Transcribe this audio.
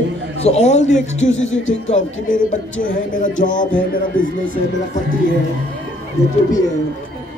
So all the excuses you think of कि मेरे बच्चे हैं, मेरा जॉब है, मेरा बिजनेस है, मेरा पति है, या जो भी है।